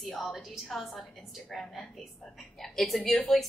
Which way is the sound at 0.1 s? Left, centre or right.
Centre.